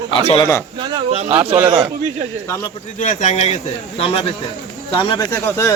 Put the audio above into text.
আর চলে না, আর চলে না। চামড়া পট্টি দিয়ে চ্যাংড়া গেছে, চামড়া বেচে, চামড়া বেচে কত?